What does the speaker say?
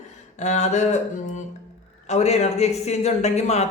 അത് ഒരു energy exchange ഉണ്ടെങ്കിൽ മാത്രം.